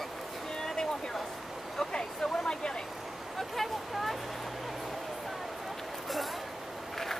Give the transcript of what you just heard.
Yeah, they won't hear us. Okay, so what am I getting? Okay, well, guys,